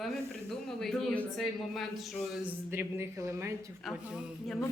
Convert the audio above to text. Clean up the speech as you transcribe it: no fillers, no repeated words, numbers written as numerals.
Самі придумали, і Дуже. оцей момент, що з дрібних елементів потім. Ні, ну.